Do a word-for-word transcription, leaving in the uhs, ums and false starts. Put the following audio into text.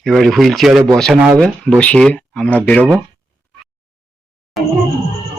এবার হুইল চেয়ারে বসানো হবে, বসিয়ে আমরা বেরোবো।